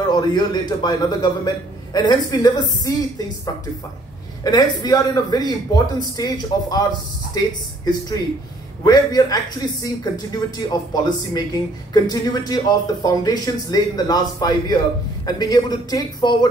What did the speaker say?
Or a year later by another government, and hence we never see things fructify. And hence we are in a very important stage of our state's history where we are actually seeing continuity of policy making, continuity of the foundations laid in the last 5 years, and being able to take forward.